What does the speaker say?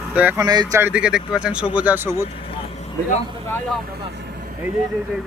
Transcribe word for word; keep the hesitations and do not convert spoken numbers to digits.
তো এখন এই চারিদিকে দেখতে পাচ্ছেন সবুজ আর সবুজ। দেখুন, এই যে এই যে, এই যে।